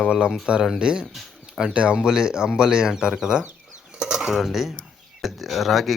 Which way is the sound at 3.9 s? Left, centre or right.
Right.